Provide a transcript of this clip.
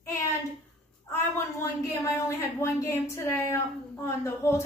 And I won one game. I only had one game today on the whole